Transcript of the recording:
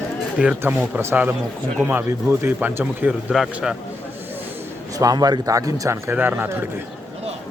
తీర్థము, ప్రసాదము, కుంకుమ, విభూతి, పంచముఖి రుద్రాక్ష స్వామివారికి తాకించాను కేదార్నాథుడికి.